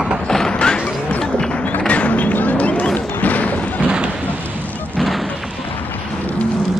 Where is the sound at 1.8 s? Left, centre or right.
Left.